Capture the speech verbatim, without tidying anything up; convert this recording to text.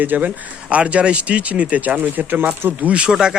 যাবেন। আর যারা স্টিচ নিতে চান, ওই ক্ষেত্রে মাত্র দুইশো টাকা।